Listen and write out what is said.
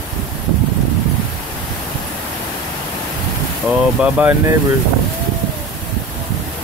Oh, bye-bye, neighbors.